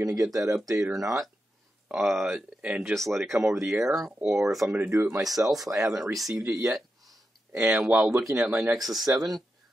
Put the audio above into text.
Going to get that update or not, and just let it come over the air, or if I'm going to do it myself. I haven't received it yet. And while looking at my Nexus 7,